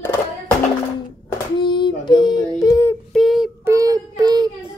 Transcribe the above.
Beep, beep, beep, beep, beep, beep.